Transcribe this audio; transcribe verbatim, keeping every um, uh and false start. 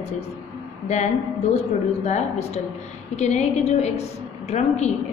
Than those produced by whistle. ये कहना है कि जो एक ड्रम की।